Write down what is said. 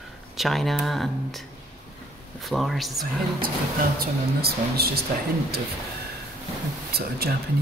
China and the flowers as well. A hint of the pattern on this one is just a hint of sort of Japanese.